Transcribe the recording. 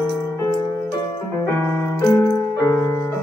(no speech)